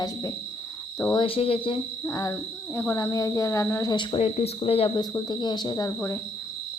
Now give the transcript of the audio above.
আসবে। তো ও এসে গেছে। আর এখন আমি ওই যে রান্না শেষ করে একটু স্কুলে যাবো, স্কুল থেকে এসে তারপরে।